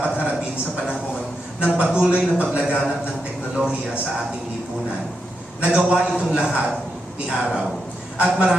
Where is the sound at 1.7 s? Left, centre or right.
Right.